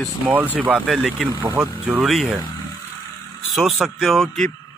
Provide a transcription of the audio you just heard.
Small C बात है लेकिन बहुत ज़रूरी है। सोच सकते हो कि।